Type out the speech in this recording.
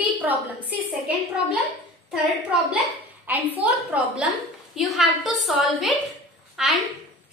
Three problems. See, second problem, third problem and fourth problem, you have to solve it and